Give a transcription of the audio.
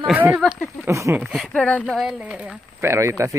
No él va. Pero no él. Pero ahorita sí.